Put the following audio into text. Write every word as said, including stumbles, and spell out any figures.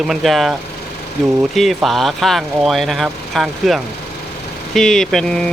มันจะ อยู่ที่ฝาข้าง oil นะครับ ข้างเครื่อง ที่เป็น